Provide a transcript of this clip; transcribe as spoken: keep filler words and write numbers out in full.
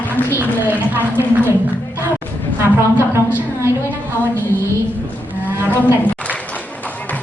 ทั้งทีมเลยนะคะหนึ่งหมื่นเก้ามาพร้อมกับน้องชายด้วยนะคะวันนี้อ่าร่วมกัน